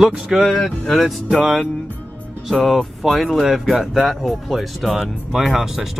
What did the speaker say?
Looks good, and it's done. So finally I've got that whole place done. My house, I still